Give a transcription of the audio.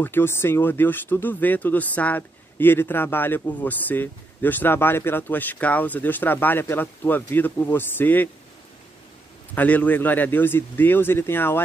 Porque o Senhor Deus tudo vê, tudo sabe, e Ele trabalha por você. Deus trabalha pelas tuas causas, Deus trabalha pela tua vida, por você. Aleluia, glória a Deus. E Deus, Ele tem a hora.